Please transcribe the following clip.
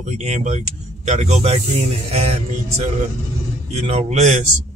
Again, but got to go back in and add me to the, you know, list.